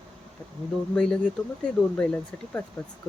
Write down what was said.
तर आम्ही दोन बैलं घेतो, मग ते दोन बैलांसाठी पाच पाच.